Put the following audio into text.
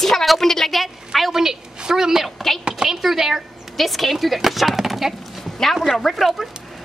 See how I opened it like that? I opened it through the middle, okay? It came through there. This came through there. Shut up, okay? Now we're going to rip it open.